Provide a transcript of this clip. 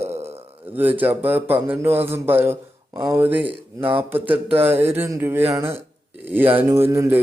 ഇത് വെച്ചാൽ, അപ്പോൾ 12 മാസം പരമാവധി 48,000 രൂപയാണ് ഈ ആനുകൂല്യം.